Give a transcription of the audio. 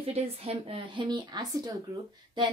If it is hemiacetal group, then